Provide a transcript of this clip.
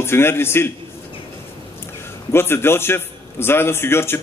Револуционерни сили. Гоце Делчев, заедно со Ѓорче.